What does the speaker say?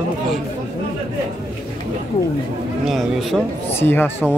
Дӯстон, 38 сомон.